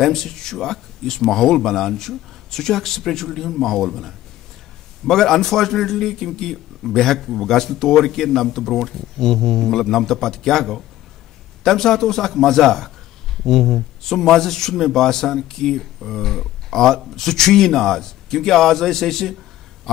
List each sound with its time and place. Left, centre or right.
0.0 s speech: centre